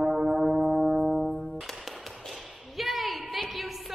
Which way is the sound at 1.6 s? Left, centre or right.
Centre.